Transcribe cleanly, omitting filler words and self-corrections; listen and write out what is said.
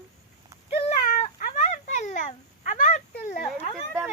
তুললাম, আবার ফেললাম, আবার তুললাম, আবার।